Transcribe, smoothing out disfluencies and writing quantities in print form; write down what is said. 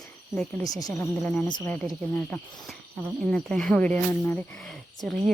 എന്തൊക്കെയുണ്ട് വിശേഷം? അൽഹംദുലില്ലാ, ഞാൻ സുഖമായിട്ടിരിക്കുന്നു കേട്ടോ. അപ്പം ഇന്നത്തെ വീഡിയോ എന്ന് പറഞ്ഞാൽ ചെറിയ